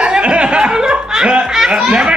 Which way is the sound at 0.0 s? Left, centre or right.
Right.